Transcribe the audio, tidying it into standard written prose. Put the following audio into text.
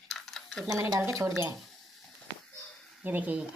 इतना मैंने डाल के छोड़ दिया है। ये देखिए।